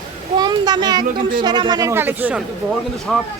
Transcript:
কম দামে একদম সেরা মানের কালেকশন। বহর কিন্তু সব।